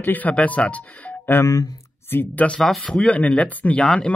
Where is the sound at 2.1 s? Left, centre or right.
Left.